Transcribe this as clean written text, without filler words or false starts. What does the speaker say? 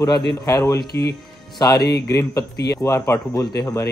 पूरा दिन hair oil की सारी ग्रीन पत्ती, कुआर पाठू बोलते हैं हमारे।